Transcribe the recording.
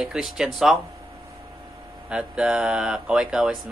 Christian song. At kaway-kaway sa